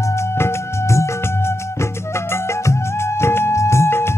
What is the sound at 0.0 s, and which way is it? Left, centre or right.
Music, left.